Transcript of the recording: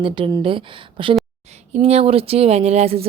വന്നിട്ടുണ്ട്. പക്ഷേ ഇനി ഞാൻ കുറച്ച് വാനില എസൻസ്.